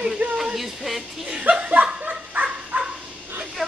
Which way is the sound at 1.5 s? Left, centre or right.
Right.